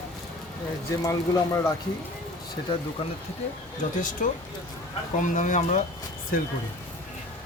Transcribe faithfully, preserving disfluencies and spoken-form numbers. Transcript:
যে মালগুলো আমরা রাখি সেটা দোকানের থেকে যথেষ্ট কম দামে আমরা সেল করি।